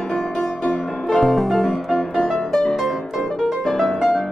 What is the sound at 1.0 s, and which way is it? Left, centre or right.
Music, centre.